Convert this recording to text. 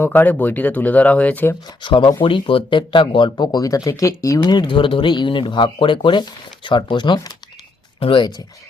সহকারে বইটিতে তুলে ধরা হয়েছে। সর্বোপরি প্রত্যেকটা গল্প কবিতা থেকে ইউনিট ধরে ধরে ইউনিট ভাগ করে করে শর্ট প্রশ্ন রয়েছে।